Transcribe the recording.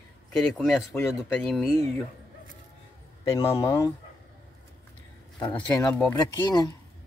Querer comer as folhas do pé de milho, pé de mamão. Tá nascendo abóbora aqui, né?